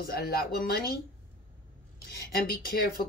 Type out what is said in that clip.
A lot with money. And be careful.